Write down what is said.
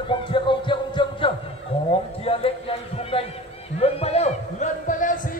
ກອງເຊຍ ກອງເຊຍ ກອງເຊຍ ກອງເຊຍ ກອງເຊຍເລັກໃຫຍ່ສູງໃຫຍ່ ເລື່ອນໄປແລ້ວ ເລື່ອນໄປແລ້ວ ສີ